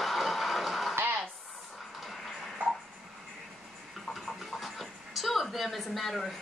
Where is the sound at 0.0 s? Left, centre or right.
Centre.